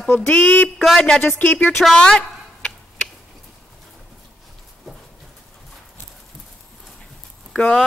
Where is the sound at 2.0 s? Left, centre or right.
Centre.